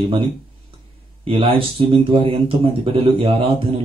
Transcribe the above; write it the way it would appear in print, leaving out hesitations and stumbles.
చేయమని, ఈ live streaming ద్వారా ఎంతోమంది బిడ్డలు ఈ ఆరాధనలో.